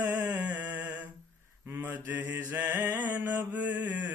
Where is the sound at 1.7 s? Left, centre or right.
Right.